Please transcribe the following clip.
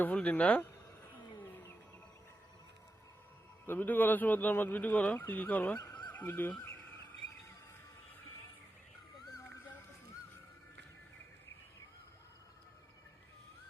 ফুলটি না? তো ভিডিও করো সুভদ্রা, আমার ভিডিও করো, কি কি করবা ভিডিও।